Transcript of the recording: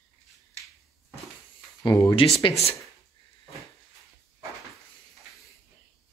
O dispensa.